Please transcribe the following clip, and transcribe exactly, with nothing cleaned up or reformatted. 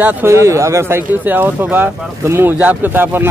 जात होई, अगर साइकिल से आवत हो बा तो मुंह जाप के।